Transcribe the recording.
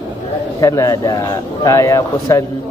Tana da kaya kusan.